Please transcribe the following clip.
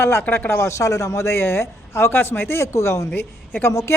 అక్కడక్కడ వర్షాలు నమోదయ్యే అవకాశం అయితే ఎక్కువగా ఉంది. ఇక ముఖ్య